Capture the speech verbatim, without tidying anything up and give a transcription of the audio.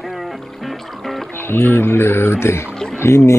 Gila betul. Ini.